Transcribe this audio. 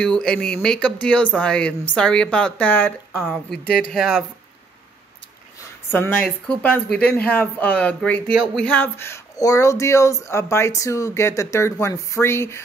Do any makeup deals. I am sorry about that. We did have some nice coupons. We didn't have a great deal. We have oral deals, buy two, get the third one free.